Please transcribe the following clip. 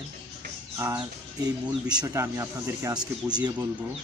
আর এই মূল বিষয়টা আমি আপনাদেরকে আজকে বুঝিয়ে বলবো।